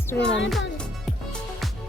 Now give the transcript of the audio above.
Three.